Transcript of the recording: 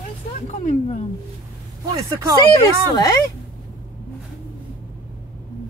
Where's that coming from? Well, it's the car. Seriously?